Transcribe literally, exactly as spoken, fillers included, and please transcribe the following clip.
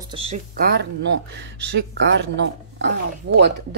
Шикарно, шикарно. А, вот.